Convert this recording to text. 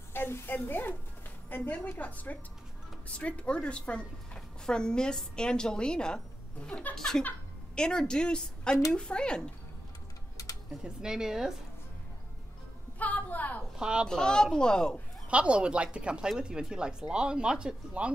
And then we got strict orders from Miss Angelina to introduce a new friend. And his name is? Pablo. Pablo. Pablo. Pablo would like to come play with you, and he likes long